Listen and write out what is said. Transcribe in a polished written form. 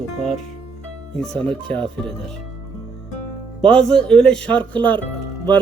Sokar, insanı kafir eder. Bazı öyle şarkılar var.